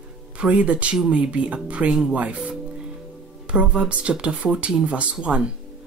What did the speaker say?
Pray that you may be a praying wife. Proverbs chapter 14 verse 1.